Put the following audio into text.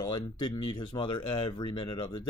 and didn't need his mother every minute of the